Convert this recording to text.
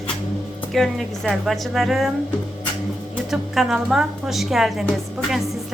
Gönlü güzel bacılarım. YouTube kanalıma hoş geldiniz. Bugün sizlerle